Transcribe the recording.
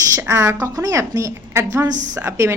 কখনোই আপনি advance payment.